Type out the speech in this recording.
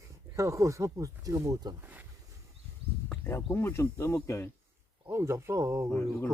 해갖고 서프 찍어 먹었잖아. 야, 국물 좀 떠먹게. 어우, 잡숴. 이걸로.